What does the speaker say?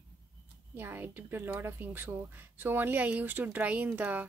Yeah, I dipped a lot of ink, so only I used to dry in the